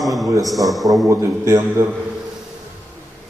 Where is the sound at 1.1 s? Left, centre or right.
Right.